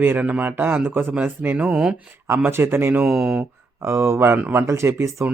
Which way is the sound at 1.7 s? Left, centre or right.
Centre.